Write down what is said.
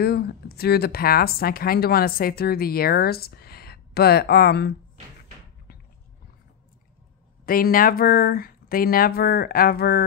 Through the past. I kind of want to say through the years, but they never ever.